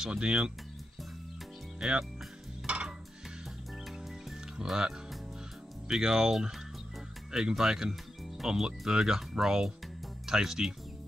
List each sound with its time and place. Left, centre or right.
0.0 s speech: centre
1.8 s speech: centre
2.6 s music: right
4.6 s speech: centre
5.9 s speech: centre